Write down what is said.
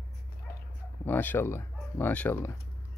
Maşallah. Maşallah.